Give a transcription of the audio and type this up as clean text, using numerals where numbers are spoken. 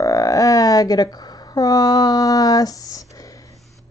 Drag it across.